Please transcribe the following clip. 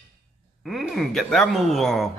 Get that move on.